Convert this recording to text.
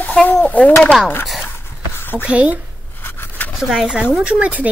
All about. Okay? So guys, I hope you enjoyed my today's.